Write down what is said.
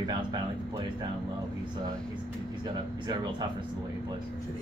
Rebounds, battling for plays down low. He's got a real toughness to the way he plays.